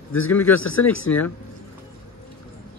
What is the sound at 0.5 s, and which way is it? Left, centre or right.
Speech, left.